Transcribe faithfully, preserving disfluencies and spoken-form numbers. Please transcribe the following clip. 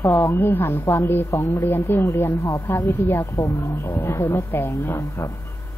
ครองที่หันความดีของโรงเรียนที่โรงเรียนหอพระวิทยาคมอำเภอแม่แตง ครับครับ